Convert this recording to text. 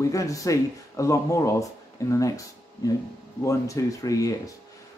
We're going to see a lot more of in the next 1, 2, 3 years.